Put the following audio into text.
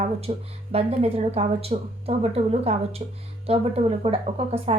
కావచ్చు, బంధుమిత్రులు కావచ్చు, తోబుట్టువులు కావచ్చు. తోబుట్టువులు కూడా ఒక్కొక్కసారి.